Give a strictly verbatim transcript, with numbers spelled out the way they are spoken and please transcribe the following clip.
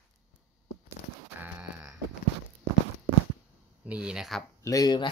อ่า นี่นะครับ ลืมนะ